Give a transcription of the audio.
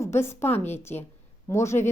Без пам'яті. Може, він.